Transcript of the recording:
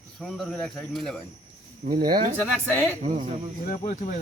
সুন্দর করে এক সাইড মিলে ভাই। মিলে। মিলছে না এক সাইড?